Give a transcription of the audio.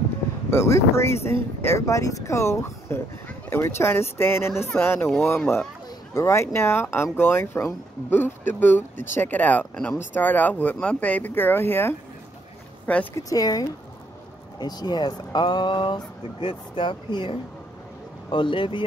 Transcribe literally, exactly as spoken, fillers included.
But we're freezing. Everybody's cold. And we're trying to stand in the sun to warm up. But right now, I'm going from booth to booth to check it out. And I'm gonna start off with my baby girl here, Presbyterian. And she has all the good stuff here. Olivia.